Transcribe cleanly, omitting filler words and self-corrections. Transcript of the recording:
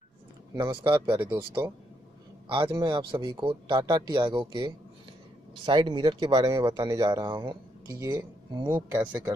नमस्कार प्यारे दोस्तों, आज मैं आप सभी को टाटा टियागो के साइड मिरर के बारे में बताने जा रहा हूं कि ये मूव कैसे कर।